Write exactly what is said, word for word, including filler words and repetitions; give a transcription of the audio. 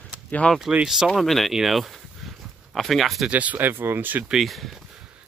You hardly saw him in it, you know. I think after this, everyone should be